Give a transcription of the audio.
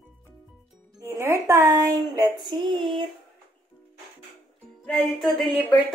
Dinner time! Let's eat! Ready to deliver.